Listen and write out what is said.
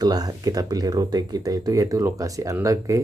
Setelah kita pilih rute kita itu, yaitu lokasi Anda ke